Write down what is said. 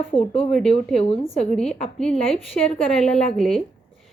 Photo video ठेवून सगळी आपली लाईफ शेअर करायला लागले.